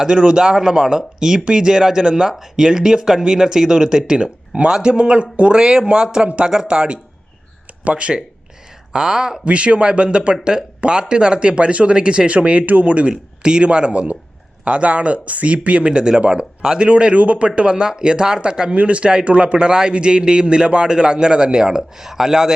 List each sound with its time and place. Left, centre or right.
0.1 s a man's voice: right
1.7 s a man's voice: centre
2.0 s speech: right
2.7 s a man's voice: right
6.2 s speech: right
6.7 s speech: right
8.9 s a man's voice: right
9.4 s speech: right
13.1 s speech: right
14.6 s speech: right
16.8 s a man's voice: right
18.7 s speech: right
19.5 s a man's voice: right